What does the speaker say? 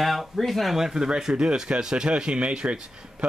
Now, the reason I went for the RetroDuo is because Satoshi Matrix